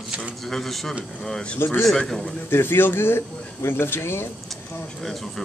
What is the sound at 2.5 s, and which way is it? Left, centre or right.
A man's voice, left.